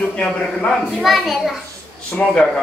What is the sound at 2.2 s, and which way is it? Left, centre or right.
Speech, left.